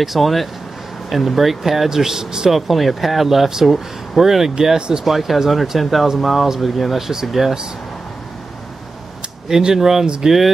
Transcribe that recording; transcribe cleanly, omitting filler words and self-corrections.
On it, and the brake pads are still have plenty of pad left, so we're gonna guess this bike has under 10,000 miles, but again, that's just a guess. Engine runs good.